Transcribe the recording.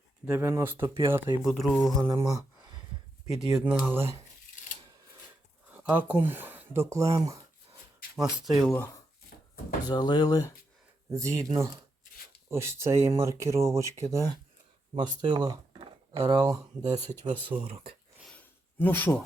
95-й, бо другого нема. Під'єднали акум до клем, мастило залили згідно ось цієї маркіровочки, да? Мастило RAL 10W40. Ну що,